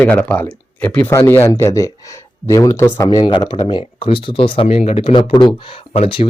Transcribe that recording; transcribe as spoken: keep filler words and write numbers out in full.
గడపాలి. ఎపిఫానియా అంటే అదే, దేవునితో సమయం గడపడమే. క్రీస్తుతో సమయం గడిపినప్పుడు మన జీవితం.